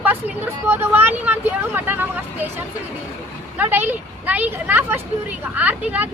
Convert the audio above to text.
Bus ನಿಂದ್ರಿಸ್ಬೋದವಾ ನೀವು ಅಂತ ಹೇಳು ಮಟ್ಟ ನಮ್ಗೆ ಅಷ್ಟು ಪೇಷನ್ಸ್ ಇದಿಲ್ಲ. ನಾವು ಡೈಲಿ, ನಾ ಈಗ ಫಸ್ಟ್ ಪ್ಯೂರ್, ಈಗ 6 ತಿಂಗಳ.